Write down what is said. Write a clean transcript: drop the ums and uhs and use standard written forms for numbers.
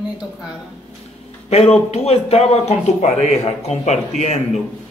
Ni tocado. Pero tú estabas con tu pareja compartiendo.